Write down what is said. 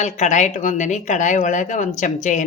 ಅಲ್ಲಿ ಕಡಾಯಿ ಇಟ್ಕೊಂಡೇನಿ. ಕಡಾಯಿ ಒಳಗೆ ಒಂದು ಚಮಚ.